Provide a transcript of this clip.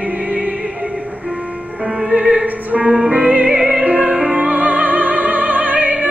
Rück zu mir.